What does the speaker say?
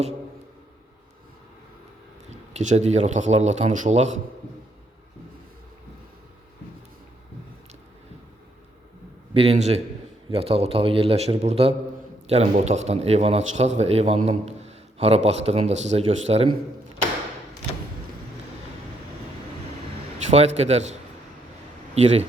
Keçək digər otaqlarla tanış olaq. Birinci yataq otağı yerləşir burada. Gəlin bu otaqdan eyvana çıxaq və eyvanın hara baxdığını da sizə göstərim. Kifayət qədər iri.